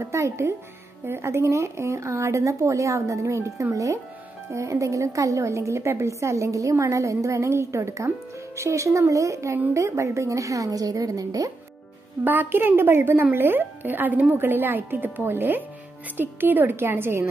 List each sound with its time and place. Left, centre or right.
0.0 s a woman's voice: right
12.3 s a woman's voice: right